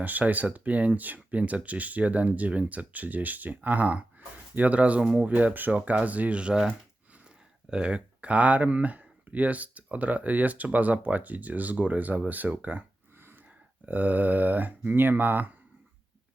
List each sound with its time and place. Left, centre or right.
0.0 s speech: right
13.8 s speech: right